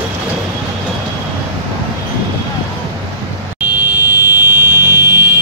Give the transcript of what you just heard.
(no speech)